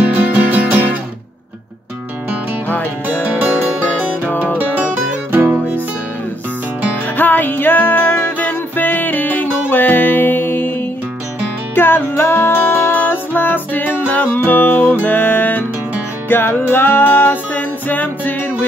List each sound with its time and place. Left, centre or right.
0.3 s music: right
2.7 s music: left
4.6 s music: right
7.2 s music: left